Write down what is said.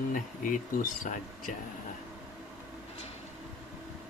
Itu saja.